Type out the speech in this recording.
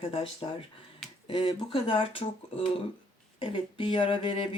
Arkadaşlar. Bu kadar çok evet bir yara verebilir.